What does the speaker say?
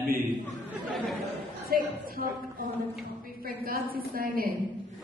Me. Tick tock on the clock. We forgot to sign in.